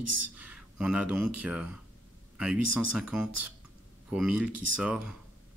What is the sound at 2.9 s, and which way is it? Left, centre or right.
Speech, centre.